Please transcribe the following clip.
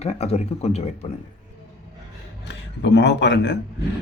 அது வரைக்கும் கொஞ்சம் வெயிட் பண்ணுங்கள். இப்போ மாவு பாருங்கள்.